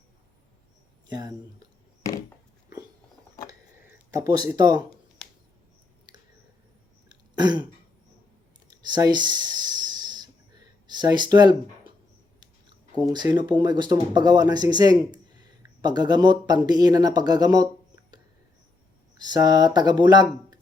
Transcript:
Yan. Tapos ito. Size 12. Kung sino pong may gusto magpagawa ng singsing, paggagamot, pandiinan na paggagamot sa Tagabulag.